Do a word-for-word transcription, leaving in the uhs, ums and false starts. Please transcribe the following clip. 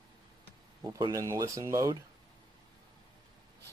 We'll put it in listen mode.